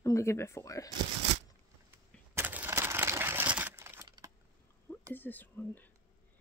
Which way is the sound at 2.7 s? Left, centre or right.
Right.